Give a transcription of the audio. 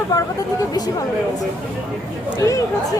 বরবাদের থেকে বেশি ভালো লেগেছে। এই হচ্ছে।